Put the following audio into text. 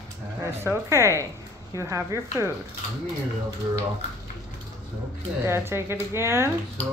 It's okay. You have your food. Come here, little girl. It's okay. Dad, take it again. It's